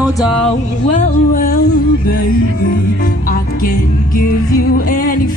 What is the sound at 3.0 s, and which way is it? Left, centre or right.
Music, left.